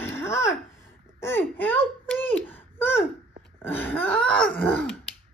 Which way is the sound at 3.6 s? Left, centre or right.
Centre.